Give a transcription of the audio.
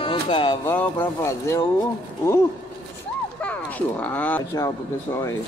O carvão pra fazer o churrasco. Tchau pro pessoal aí.